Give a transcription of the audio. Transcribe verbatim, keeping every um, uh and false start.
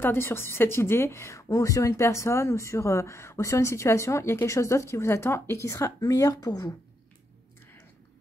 Attarder sur cette idée ou sur une personne ou sur, euh, ou sur une situation, il y a quelque chose d'autre qui vous attend et qui sera meilleur pour vous.